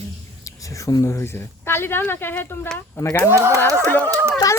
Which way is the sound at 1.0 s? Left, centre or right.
Left.